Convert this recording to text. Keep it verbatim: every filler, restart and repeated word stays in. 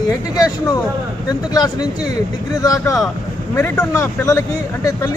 Education tenth class నుంచి degree దాకా merit ఉన్న పిల్లలకి, అంటే తల్లి.